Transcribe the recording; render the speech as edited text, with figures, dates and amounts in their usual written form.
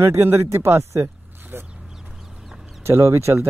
Minute के अंदर इतनी पास से। चलो अभी चलते।